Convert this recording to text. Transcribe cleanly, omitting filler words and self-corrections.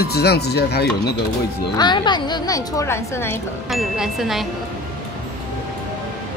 直上直下，它有那个位置的问题。啊，那不然你戳蓝色那一盒，看蓝色那一盒。